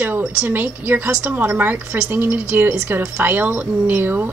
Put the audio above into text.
So to make your custom watermark, first thing you need to do is go to File, New,